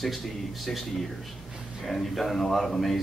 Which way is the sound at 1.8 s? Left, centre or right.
Centre.